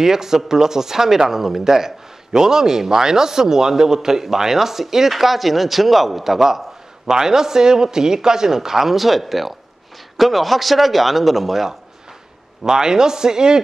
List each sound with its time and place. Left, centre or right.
0.0 s speech: centre
12.6 s a man's voice: right